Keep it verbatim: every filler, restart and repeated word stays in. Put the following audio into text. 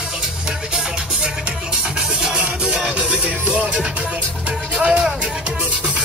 I know I'll never give up.